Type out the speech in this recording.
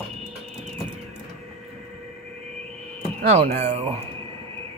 Oh no.